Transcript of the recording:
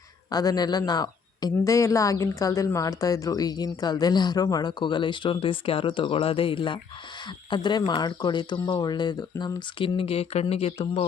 ಅದನ್ನೆಲ್ಲ ನಾವು ಹಿಂದೆ ಎಲ್ಲ ಆಗಿನ ಕಾಲದಲ್ಲಿ ಮಾಡ್ತಾಯಿದ್ರು, ಈಗಿನ ಕಾಲದಲ್ಲಿ ಯಾರೂ ಮಾಡೋಕ್ಕೋಗಲ್ಲ. ಇಷ್ಟೊಂದು ರಿಸ್ಕ್ ಯಾರೂ ತೊಗೊಳ್ಳೋದೇ ಇಲ್ಲ. ಆದರೆ ಮಾಡ್ಕೊಳ್ಳಿ, ತುಂಬ ಒಳ್ಳೆಯದು ನಮ್ಮ ಸ್ಕಿನ್ಗೆ, ಕಣ್ಣಿಗೆ ತುಂಬ.